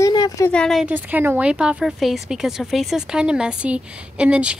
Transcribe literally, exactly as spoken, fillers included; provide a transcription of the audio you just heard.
Then after that, I just kind of wipe off her face because her face is kind of messy, and then she